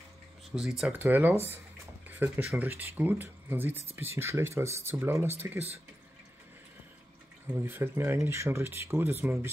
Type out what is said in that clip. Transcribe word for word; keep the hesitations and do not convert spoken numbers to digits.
So sieht es aktuell aus. Gefällt mir schon richtig gut. Man sieht es jetzt ein bisschen schlecht, weil es zu blaulastig ist. Aber gefällt mir eigentlich schon richtig gut. Jetzt mal ein bisschen.